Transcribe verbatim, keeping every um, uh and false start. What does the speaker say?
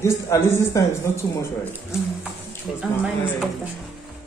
This at least this time is not too much, right? Mm. And mine is better.